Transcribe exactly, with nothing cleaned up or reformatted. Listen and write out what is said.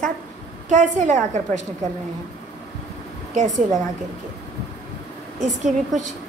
साथ कैसे लगाकर प्रश्न कर रहे हैं, कैसे लगा करके, इसके भी कुछ।